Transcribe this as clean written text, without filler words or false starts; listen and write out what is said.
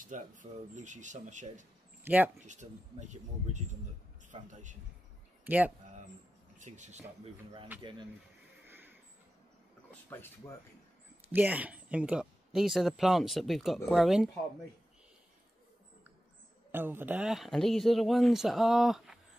That for Lucy's summer shed. Yep. Just to make it more rigid on the foundation. Yep. Things can start moving around again, and I've got space to work in. Yeah, and we've got, these are the plants that we've got growing. Pardon me. Over there, and these are the ones that are